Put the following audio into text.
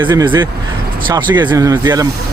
Gezimizi, çarşı gezimizi diyelim.